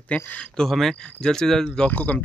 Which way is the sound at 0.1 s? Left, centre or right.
Left.